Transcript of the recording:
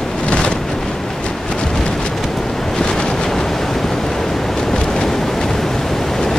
(no speech)